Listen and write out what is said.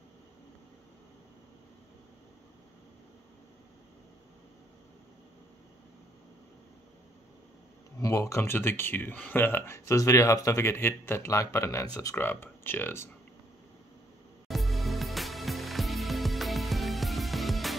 Welcome to the queue. If this video helps, don't forget to hit that like button and subscribe. Cheers.